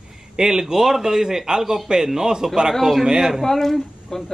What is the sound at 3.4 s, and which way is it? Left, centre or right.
Speech, centre.